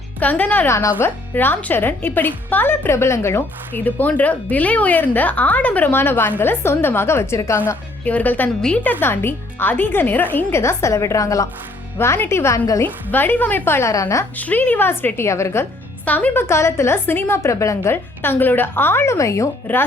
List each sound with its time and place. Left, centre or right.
0.2 s a woman's voice: left
3.7 s a woman's voice: left
8.0 s a woman's voice: left
11.9 s a woman's voice: left
12.8 s a woman's voice: left
13.9 s a woman's voice: left
14.3 s a woman's voice: left
16.0 s a woman's voice: left
17.9 s a woman's voice: left
19.1 s a woman's voice: left
19.7 s a woman's voice: left